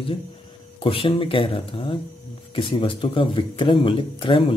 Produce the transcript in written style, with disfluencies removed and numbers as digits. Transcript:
Question में कह रहा था किसी वस्तु का विक्रय मूल्य क्रय मूल्य।